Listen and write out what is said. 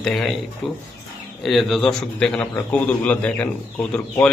দেখাই একটু। এই যে দর্শক দেখেন আপনারা কবুতরগুলো দেখেন, কবুতর।